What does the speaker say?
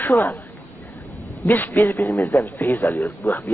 Şu var. Biz birbirimizden feyiz alıyoruz. Bu.